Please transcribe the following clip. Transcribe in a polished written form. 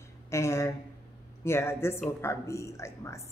And yeah, this will probably be like my